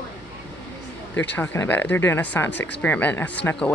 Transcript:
They're talking about it. They're doing a science experiment. I snuck away.